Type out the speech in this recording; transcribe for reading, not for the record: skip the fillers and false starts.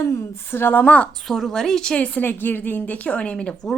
Sıralama soruları içerisine girdiğindeki önemini.